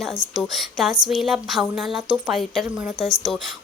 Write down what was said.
असतो. त्याच वेळेला भावनाला तो फायटर म्हणत असतो.